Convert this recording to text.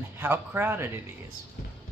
How crowded it is.